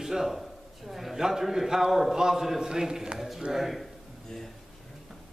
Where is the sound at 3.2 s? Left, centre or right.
Centre.